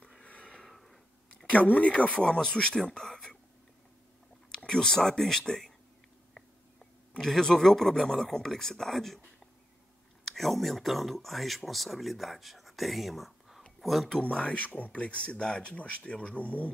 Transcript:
Que a única forma sustentável que o sapiens tem de resolver o problema da complexidade é aumentando a responsabilidade. Até rima. Quanto mais complexidade nós temos no mundo,